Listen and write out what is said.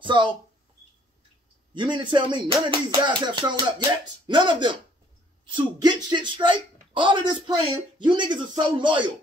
So, you mean to tell me none of these guys have shown up yet? None of them. To get shit straight? All of this praying, you niggas are so loyal.